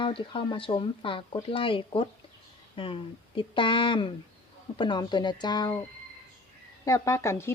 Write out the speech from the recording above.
ตี้เข้ามาชม ฝากกดไลก์ กดติดตามป้าหนอมตวยนะเจ้า แล้วปะกั๋นคลิป